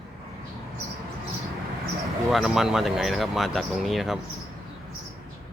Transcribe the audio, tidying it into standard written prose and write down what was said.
ที่ว่าน้ำมันมาจากไหนนะครับ มาจากตรงนี้นะครับ